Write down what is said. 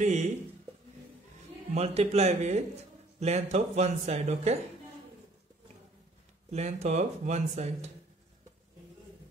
3 multiply with length of one side. Okay, length of one side.